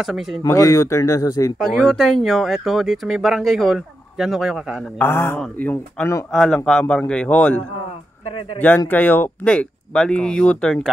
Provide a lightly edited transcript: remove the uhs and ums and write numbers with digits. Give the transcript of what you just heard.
Sa may St. Paul. Mag-U-turn doon sa St. Paul. Pag U-turn nyo, eto ho dito sa may barangay hall, dyan ho kayo kakanan. Ah, yung ano, Langkaan Barangay Hall. Oo. Dire-dire. Diyan kayo, hindi, bali U-turn.